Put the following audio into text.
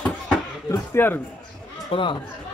திருப்தியாக இருக்குது. இப்போதான்.